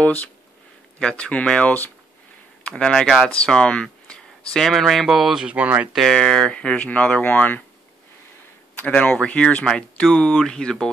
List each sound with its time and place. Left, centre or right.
0.0 s speech: left
2.6 s speech: centre
4.6 s speech: centre
5.4 s speech: right
5.9 s speech: centre; by 7.6 s left
8.7 s speech: left